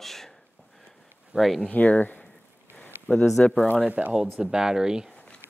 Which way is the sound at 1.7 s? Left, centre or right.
Left.